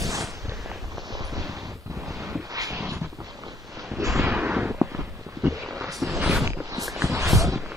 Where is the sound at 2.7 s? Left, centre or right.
Right.